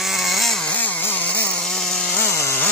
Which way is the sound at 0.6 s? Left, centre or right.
Left.